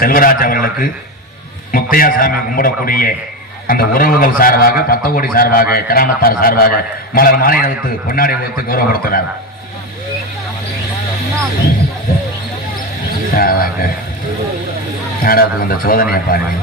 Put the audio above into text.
செல்வராஜ் அவர்களுக்கு முத்தையா சாமி கும்பிடக்கூடிய அந்த உறவுகள் சார்பாக, பத்தகோடி சார்பாக, கிராமத்தார் சார்பாக மலர் மாலை அணிவித்து பொன்னாடை கொடுத்து கௌரவப்படுத்துகிறார். நாடகத்துக்கு வந்த சோதனையை பாருங்க.